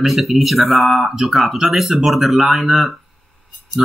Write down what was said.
Fenice verrà giocato. Già adesso è borderline, non.